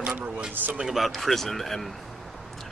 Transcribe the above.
Remember was something about prison and.